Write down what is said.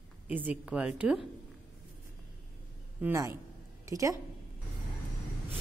Is equal to 9, ठीक है।